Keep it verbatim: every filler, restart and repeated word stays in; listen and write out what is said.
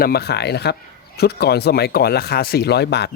นำมาขายนะครับ ชุดก่อนสมัยก่อนราคา สี่ร้อย บาท